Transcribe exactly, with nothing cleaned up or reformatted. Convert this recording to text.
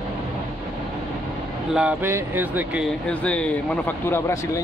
La B es de que es de manufactura brasileña.